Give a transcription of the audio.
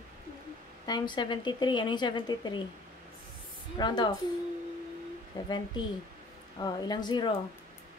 Times 73. Ano yung 73? Round off. 70. Oh, ilang zero?